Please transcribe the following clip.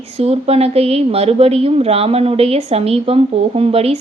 சூர்பனகையை மறுபடியும் ராமனுடைய சமீபம் போகும்படி.